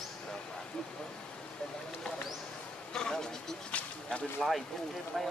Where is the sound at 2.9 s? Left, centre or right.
Centre.